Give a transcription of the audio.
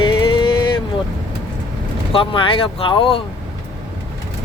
หมด ความหมายกับเขา